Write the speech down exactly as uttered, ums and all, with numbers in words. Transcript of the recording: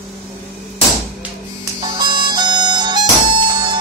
(no speech)